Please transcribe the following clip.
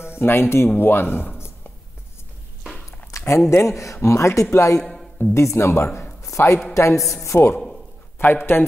91. And then multiply this number 5 times 4, 5 times.